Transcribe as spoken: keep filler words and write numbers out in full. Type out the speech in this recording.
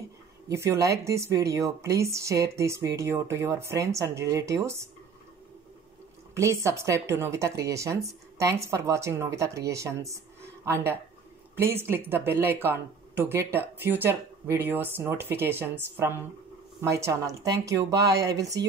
If you like this video, please share this video to your friends and relatives. Please subscribe to Novitha Creations. Thanks for watching Novitha Creations, and please click the bell icon to get future videos notifications from my channel. Thank you. Bye. I will see you.